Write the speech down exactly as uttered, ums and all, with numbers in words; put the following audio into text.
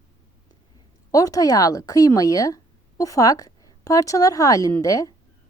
Orta yağlı kıymayı ufak parçalar halinde